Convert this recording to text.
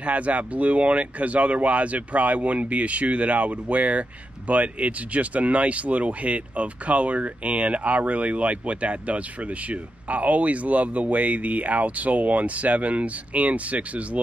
It has that blue on it because otherwise it probably wouldn't be a shoe that I would wear, but it's just a nice little hit of color, and I really like what that does for the shoe. I always love the way the outsole on 7s and 6s